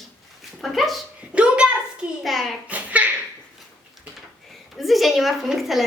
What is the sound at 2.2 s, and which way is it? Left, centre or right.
Speech, centre.